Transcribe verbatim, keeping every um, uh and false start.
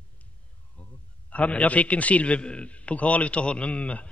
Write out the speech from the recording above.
Han, jag fick en silverpokal utav honom.